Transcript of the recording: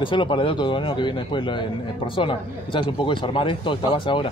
Solo para el otro torneo que viene después en persona, quizás un poco es armar esto, esta base ahora.